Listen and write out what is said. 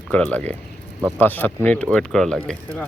করা লাগে বা 5-7 মিনিট ওয়েট করা লাগে।